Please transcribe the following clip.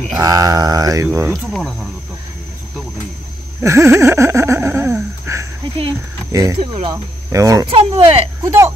아이고. 유튜브 하나 사는 것도 계속 뜨고 다니고. 화이팅. 예. 유튜브로. 예, 오늘 속천물 구독!